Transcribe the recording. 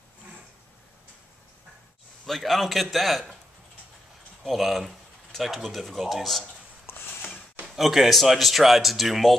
Like, I don't get that. Hold on. Technical difficulties. Okay, so I just tried to do